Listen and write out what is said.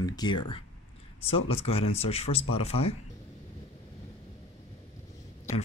Gear. So let's go ahead and search for Spotify. And